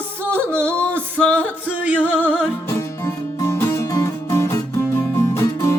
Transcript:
Sunu satıyor.